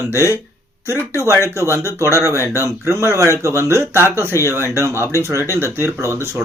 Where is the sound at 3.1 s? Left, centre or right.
Left.